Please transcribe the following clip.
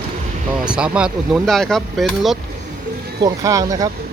ก็สามารถอุดหนุนได้ครับ เป็นรถ พ่วงข้างนะครับ